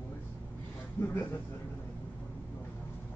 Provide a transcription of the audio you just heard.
Voice.